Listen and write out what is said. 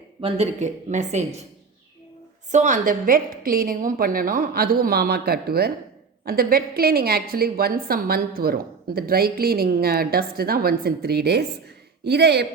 வந்திருக்கு message. So அந்த வெட் க்ளீனிங்கும் பண்ணணும், அதுவும் மாமா காட்டுவார். அந்த wet cleaning actually once a month வரும். இந்த try cleaning dust தான் once in 3 days. இதை.